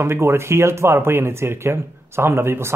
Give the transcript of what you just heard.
Om vi går ett helt varv på enhetscirkeln så hamnar vi på